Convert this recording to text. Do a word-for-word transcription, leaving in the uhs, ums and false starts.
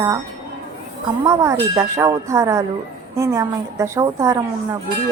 అమ్మవారి దశావతారాలు, నేను ఆమె దశావతారం ఉన్న గుడి.